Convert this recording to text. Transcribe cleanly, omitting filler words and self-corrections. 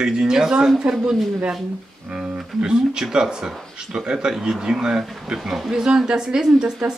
Die sollen verbunden werden. То есть читаться, что это единое пятно. Wir sollen das lesen, dass das